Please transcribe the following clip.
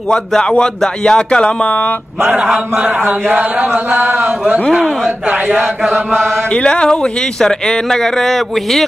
Wadac wadac yaa kalamaan. Ilaahow wixii sharcee naga reeb, wixii.